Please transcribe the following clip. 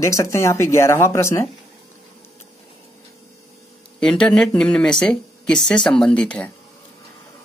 देख सकते हैं यहाँ पे 11वां प्रश्न है, इंटरनेट निम्न में से किससे संबंधित है?